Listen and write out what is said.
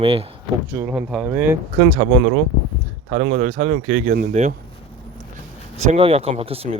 복주를 한 다음에 큰 자본으로 다른 것을 사는 계획이었는데요. 생각이 약간 바뀌었습니다.